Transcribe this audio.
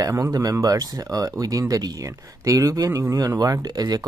Among the members within the region. The European Union worked as a